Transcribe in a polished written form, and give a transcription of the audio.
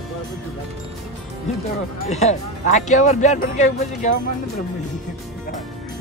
તો આખી ઓવર બેટ ફટકાવી પછી કે હવે નથી રમવી.